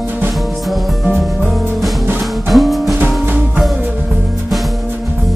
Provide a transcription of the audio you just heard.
Sta cu me, cu te.